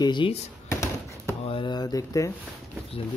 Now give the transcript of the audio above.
kgs। और देखते हैं जल्दी।